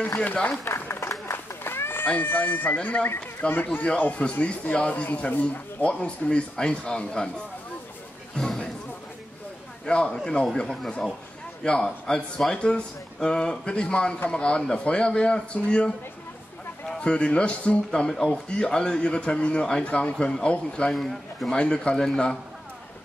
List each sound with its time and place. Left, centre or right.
0.2 s speech: left
0.7 s a sound: left
1.3 s run: left
2.0 s speech: left; by 7.2 s centre
8.4 s a sound: centre
9.8 s speech: centre
17.0 s speech: centre
20.9 s a man's voice: centre
21.5 s speech: centre